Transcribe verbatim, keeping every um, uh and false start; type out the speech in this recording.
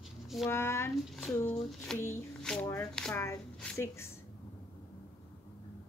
One, two, three, four, five, six.